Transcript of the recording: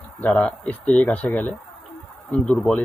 যারা স্ত্রীর কাছে গেলে দুর্বল।